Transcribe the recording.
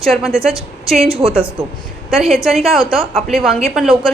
पण त्याचा चेंज होत असतो. तर ह्याच्याने काय होतं, आपले वांगे पण लवकर.